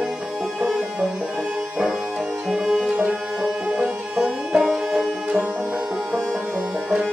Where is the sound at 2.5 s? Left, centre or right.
Centre.